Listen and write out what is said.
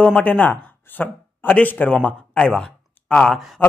માટેના આદેશ કરવામાં આવ્યા. આ.